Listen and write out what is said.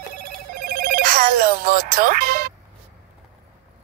Hello, Moto.